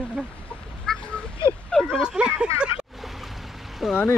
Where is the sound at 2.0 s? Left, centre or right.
Right.